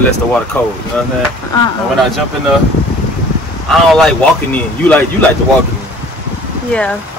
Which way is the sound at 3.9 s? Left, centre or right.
Centre.